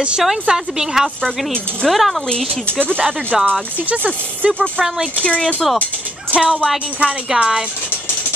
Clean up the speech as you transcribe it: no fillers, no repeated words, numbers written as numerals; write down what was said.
Showing signs of being housebroken. He's good on a leash. He's good with other dogs. He's just a super friendly, curious little tail wagging kind of guy.